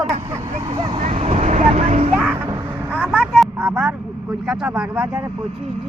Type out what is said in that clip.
আমাকে আবার কলকাতা বাগবাজারে 25 দিন।